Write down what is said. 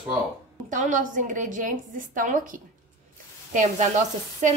Pessoal. Então, nossos ingredientes estão aqui. Temos a nossa cenoura.